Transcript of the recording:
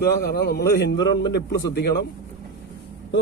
കാരണം നമ്മൾ എൻവിറോൺമെന്റ് എപ്പോഴും ശ്രദ്ധിക്കണം.